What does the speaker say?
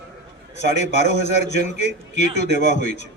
12,500 জনকে কিটও দেওয়া হয়েছে।